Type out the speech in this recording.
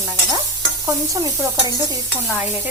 కదా, కొంచెం ఇప్పుడు ఒక 2 టీ స్పూన్ల ఆయిల్ అయితే.